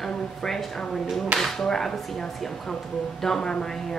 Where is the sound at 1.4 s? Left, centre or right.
Centre.